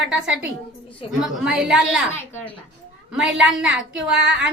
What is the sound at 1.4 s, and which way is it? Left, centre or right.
Speech, centre.